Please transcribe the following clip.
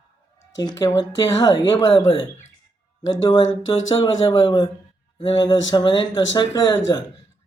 चिंकी म्हणते, हा ये बरोबर आहे. गड्डू म्हणतो, चल माझ्या बरोबर. आणि मी जसं म्हणेन तसं करत जा.